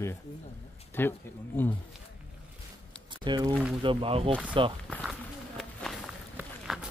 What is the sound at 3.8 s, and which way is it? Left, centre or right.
Speech, right.